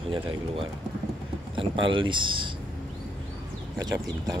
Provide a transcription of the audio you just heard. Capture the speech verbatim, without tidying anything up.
Hanya dari luar, tanpa list kaca bintang.